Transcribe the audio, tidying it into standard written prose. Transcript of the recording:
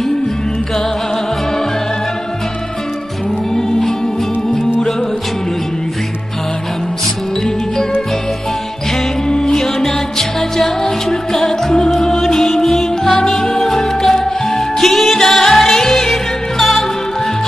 인가 불어주는 휘파람 소리 행여나 찾아줄까 그님이 아니올까 기다리는 마음.